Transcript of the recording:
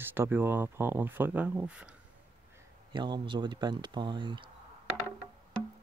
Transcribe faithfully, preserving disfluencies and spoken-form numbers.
S W R part one float valve. The arm was already bent by.